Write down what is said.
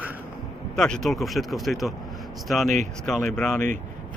Takže toľko všetko z tejto strany skalnej brány.